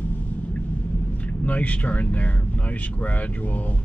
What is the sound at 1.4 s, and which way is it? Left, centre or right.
Speech, left.